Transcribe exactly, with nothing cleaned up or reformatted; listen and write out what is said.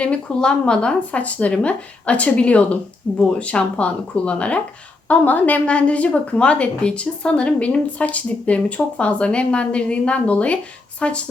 Kullanmadan saçlarımı açabiliyordum bu şampuanı kullanarak. Ama nemlendirici bakım vaat ettiği için sanırım benim saç diplerimi çok fazla nemlendirdiğinden dolayı saçlarım